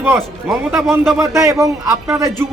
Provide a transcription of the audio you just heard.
দিবস মমতা বন্দ্যোপাধ্যায় এবং আপনাদের যুব।